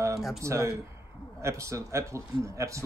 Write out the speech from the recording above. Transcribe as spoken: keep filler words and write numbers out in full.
Um, Absolute so absolute, absolute.